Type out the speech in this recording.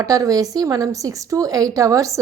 Water వేసి మనం 6 to 8 hours.